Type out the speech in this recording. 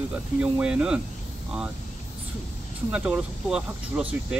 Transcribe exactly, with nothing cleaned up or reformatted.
같은 경우에는 어, 수, 순간적으로 속도가 확 줄었을 때.